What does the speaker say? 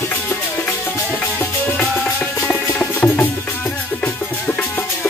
(no speech)